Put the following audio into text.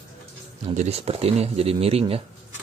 Nah, jadi seperti ini ya, jadi miring ya.